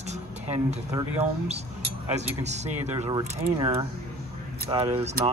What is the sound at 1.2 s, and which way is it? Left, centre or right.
Speech, right.